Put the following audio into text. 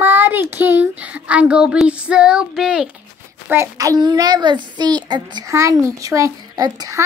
Mighty King, I'm gonna be so big. But I never see a tiny train, a